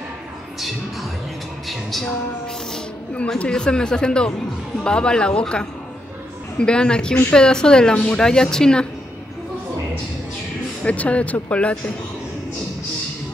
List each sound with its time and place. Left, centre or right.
1.7 s music: centre
3.3 s a woman's voice: centre
10.8 s a woman's voice: centre